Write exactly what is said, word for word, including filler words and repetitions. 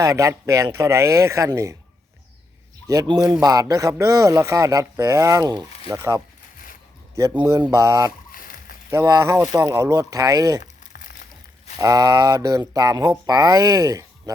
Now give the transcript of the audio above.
ดัดแปลงเท่าไหร่ขั้นนี่ เจ็ดหมื่นบาทนะครับเด้อราคาดัดแปลงนะครับ เจ็ดหมื่นบาท แต่ว่าเฮาต้องเอารถไถ อ่าเดินตามเฮาไป